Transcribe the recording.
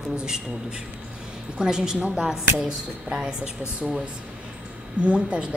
Pelos estudos. E quando a gente não dá acesso para essas pessoas, muitas